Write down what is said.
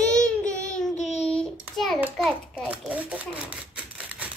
Green green green. चलो cut करके दिखाएं।